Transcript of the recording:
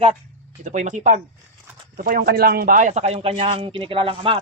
Ito po ay masipag. Ito po yung kanilang bahay at saka yung kanyang kinikilalang ama.